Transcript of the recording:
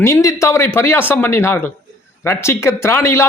நிந்தித்து அவரை பரியாசம் பண்ணினார்கள். ரட்சிக்க திராணி.